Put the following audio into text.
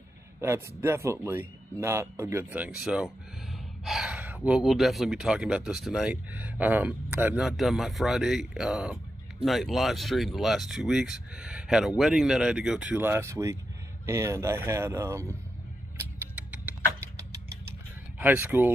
That's definitely not a good thing. So we'll definitely be talking about this tonight. I have not done my Friday night live stream the last 2 weeks. Had a wedding that I had to go to last week, and I had high school.